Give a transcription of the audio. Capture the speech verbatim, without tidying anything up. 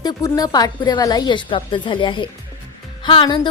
पूर्ण पाठपुराव्याला यश प्राप्त झाले आहे. हा आनंद.